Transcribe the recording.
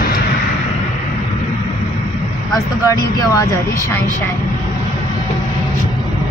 आज तो गाड़ियों की आवाज आ रही है शाई शाई।